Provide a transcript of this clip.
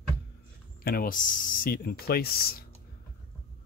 And it will seat in place.